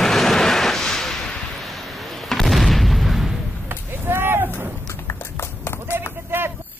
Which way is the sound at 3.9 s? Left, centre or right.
Right.